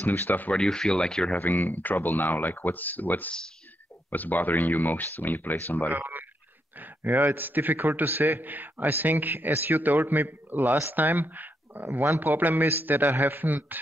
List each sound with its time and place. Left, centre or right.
0.0 s speech: left
0.6 s speech: centre
1.4 s speech: left
5.9 s a man's voice: right